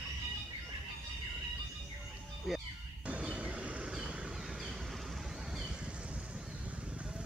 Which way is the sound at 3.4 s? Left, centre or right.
Right.